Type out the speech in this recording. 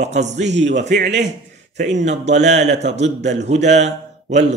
وقصده وفعله، فإن الضلالة ضد الهدى.